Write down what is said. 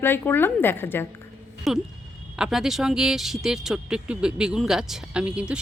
Apply করলাম, দেখা যাক। আপনাদের সঙ্গে শীতের ছোট্ট একটু বেগুন গাছ আমি কিন্তু।